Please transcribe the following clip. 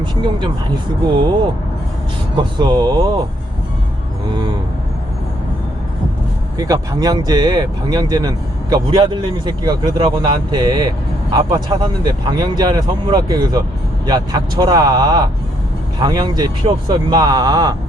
신경 좀 많이 쓰고 죽겠어. 그러니까 방향제는 그러니까 우리 아들내미 새끼가 그러더라고 나한테. 아빠 차 샀는데 방향제 하나 선물할게. 그래서 야 닥쳐라, 방향제 필요 없어 임마.